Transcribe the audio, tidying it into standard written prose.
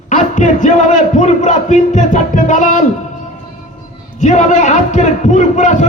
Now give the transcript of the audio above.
আজকে যেভাবে ফুরফুরা তিনটে চারটে দালাল, যেভাবে আজকের ফুরফুরা।